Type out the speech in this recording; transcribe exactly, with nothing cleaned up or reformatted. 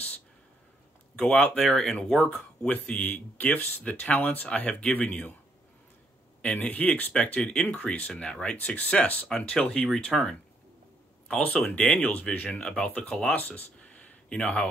Go out there and work with the gifts, the talents I have given you. And he expected increase in that, right? Success until he returned. Also in Daniel's vision about the Colossus, you know how